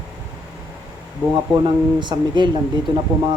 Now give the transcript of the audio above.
Bunga po ng San Miguel, nandito na po mga